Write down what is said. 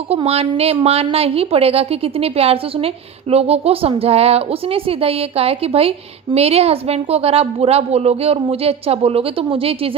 को मानना ही पड़ेगा कि कितने प्यार से उसने लोगों को समझाया। उसने सीधा ये कहा है कि भाई मेरे हस्बैंड को अगर आप बुरा बोलोगे और मुझे अच्छा बोलोगे तो मुझे ये चीज़ें।